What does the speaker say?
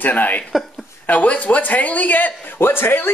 Tonight. Now what's Haley get? What's Haley?